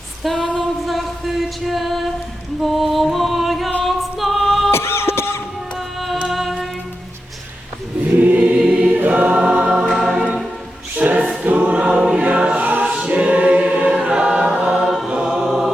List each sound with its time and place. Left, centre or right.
0.2 s female singing: centre
0.5 s music: centre
3.8 s a capella: centre
4.7 s a sound: left
6.3 s music: centre
8.0 s choir: right
9.4 s music: centre
9.9 s choir: centre
10.9 s choir: right
12.5 s choir: right
12.8 s choir: centre
14.8 s choir: centre